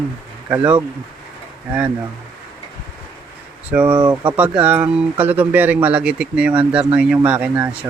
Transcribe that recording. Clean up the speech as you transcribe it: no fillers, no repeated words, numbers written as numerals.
Kalog. Ayan, oh. So, kapag ang kalog ng bearing, malagitik na yung andar ng inyong makina. So,